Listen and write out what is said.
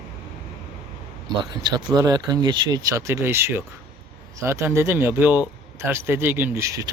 Bakın çatılara yakın geçiyor. Hiç çatıyla işi yok. Zaten dedim ya, bir o ters dediği gün düştü.